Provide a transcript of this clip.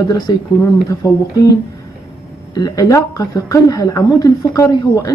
المدرسة يكونون متفوقين. العلاقة ثقلها العمود الفقري هو.